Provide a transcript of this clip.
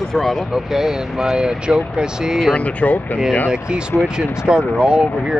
The throttle. Okay, and my choke I see. Turn the choke. And key switch and starter all over here.